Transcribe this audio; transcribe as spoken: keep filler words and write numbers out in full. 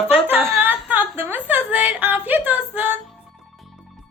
Tata, tatlımız hazır. Afiyet olsun.